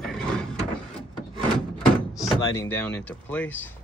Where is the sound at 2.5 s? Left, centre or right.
Centre.